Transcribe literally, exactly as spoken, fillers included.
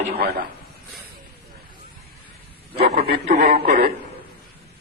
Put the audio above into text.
হয় না। যখন মৃত্যুবরণ করে।